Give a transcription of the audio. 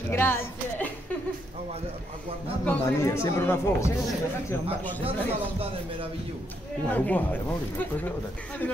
Grazie. Mamma mia, sembra una foto. A guardarlo da lontano è meraviglioso. È uguale, Maurizio.